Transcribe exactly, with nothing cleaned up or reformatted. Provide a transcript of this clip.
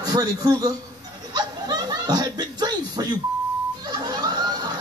Freddy Krueger. I had big dreams for you.